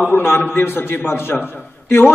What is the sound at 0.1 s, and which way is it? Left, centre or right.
A man's voice, left.